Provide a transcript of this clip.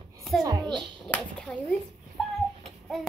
So, Sorry. Yes, Kylie's back. And